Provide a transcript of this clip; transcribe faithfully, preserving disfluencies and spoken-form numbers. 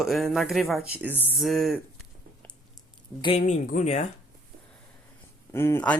Y, nagrywać z gamingu, nie? Mm, A